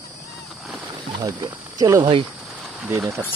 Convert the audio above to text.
भाग गए। चलो भाई दे दें सब।